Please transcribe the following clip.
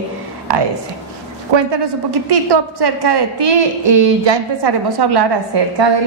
Cuéntanos un poquitito acerca de ti y ya empezaremos a hablar acerca de